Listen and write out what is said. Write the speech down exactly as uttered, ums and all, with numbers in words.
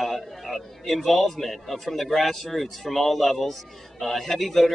Uh, involvement from the grassroots, from all levels, uh, heavy voter.